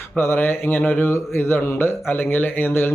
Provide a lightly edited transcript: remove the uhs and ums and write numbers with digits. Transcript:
ബ്രദറെ ഇങ്ങനൊരു ഇതുണ്ട്, അല്ലെങ്കിൽ എന്തെങ്കിലും.